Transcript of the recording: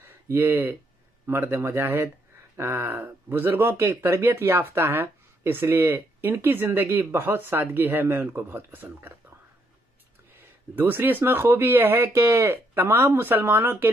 ये मर्द मुजाहिद बुज़ुर्गों के तरबियत याफ्ता हैं, इसलिए इनकी ज़िंदगी बहुत सादगी है, मैं उनको बहुत पसंद करता हूँ। दूसरी इसमें खूबी यह है कि तमाम मुसलमानों के।